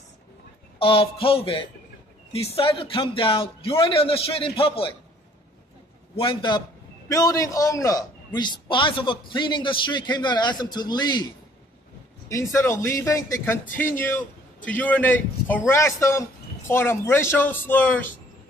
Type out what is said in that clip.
Of COVID, decided to come down, urinate on the street in public. When the building owner responsible for cleaning the street came down and asked them to leave, instead of leaving, they continue to urinate, harass them, call them racial slurs.